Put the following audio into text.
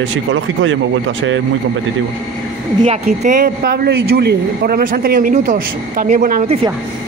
Psicológico y hemos vuelto a ser muy competitivos. Diakité, Pablo y Juli, por lo menos han tenido minutos, también buena noticia.